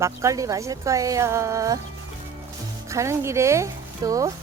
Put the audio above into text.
막걸리 마실 거예요. 가는 길에 또.